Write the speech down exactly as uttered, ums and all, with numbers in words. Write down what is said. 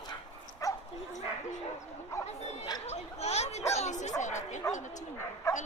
Alicia säger att ettan är tunnel.